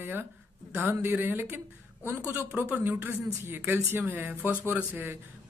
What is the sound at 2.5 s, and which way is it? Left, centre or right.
Speech, centre.